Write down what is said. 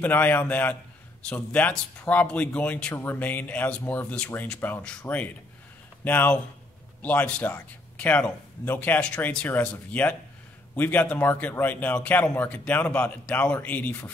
An eye on that. So that's probably going to remain as more of this rangebound trade. Now, livestock, cattle, no cash trades here as of yet. We've got the market right now, cattle market, down about $1.80 for